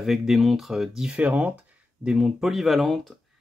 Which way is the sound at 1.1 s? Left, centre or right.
Right.